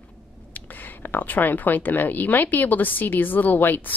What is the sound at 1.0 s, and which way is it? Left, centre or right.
A woman's voice, left.